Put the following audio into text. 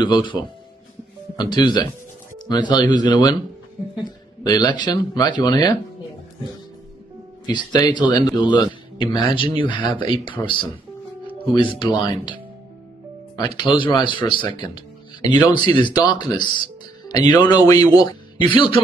To vote for on Tuesday. I'm going to tell you who's going to win the election, right? You want to hear? Yeah. If you stay till the end, you'll learn. Imagine you have a person who is blind. Right? Close your eyes for a second. And you don't see this darkness. And you don't know where you walk. You feel